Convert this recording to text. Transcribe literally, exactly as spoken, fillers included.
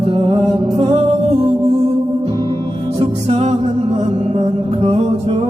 더 아파오고 속상한 맘만 커져.